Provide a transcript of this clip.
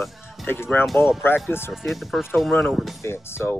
Take a ground ball at practice or hit the first home run over the fence. So.